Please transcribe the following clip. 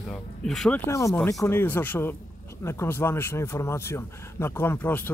Još uvek nemamo, niko nije izašao nekom zvaničnom informacijom na kom prostoru.